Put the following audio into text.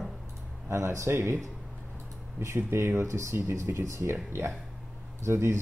and I save it, we should be able to see these widgets here. Yeah. So these